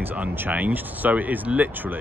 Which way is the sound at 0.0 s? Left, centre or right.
Centre.